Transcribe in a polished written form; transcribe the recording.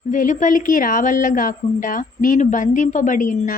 వెలుపలికి రావల్లగాకుండా నేను బంధింపబడి ఉన్నాను.